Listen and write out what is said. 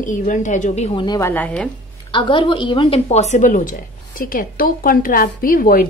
Event है जो भी होने वाला है, अगर वो इवेंट इम्पॉसिबल हो जाए, ठीक है, तो कॉन्ट्रैक्ट भी वॉइड।